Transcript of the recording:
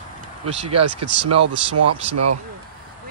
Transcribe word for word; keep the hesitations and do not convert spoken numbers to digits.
Wish you guys could smell the swamp smell.